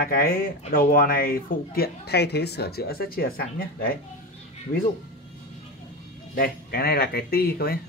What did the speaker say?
Cái đầu bò này phụ kiện thay thế sửa chữa rất chi là sẵn nhé. Đấy, ví dụ đây, cái này là cái ti các bác nhé.